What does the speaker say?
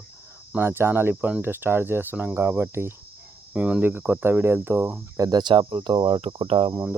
మన ఛానల్ ఇప్పటి నుండి స్టార్ట్ చేస్తున్నాం కాబట్టి మీ ముందుకు కొత్త వీడియోలతో, పెద్ద చేపలతో పట్టుకుంటా ముందు.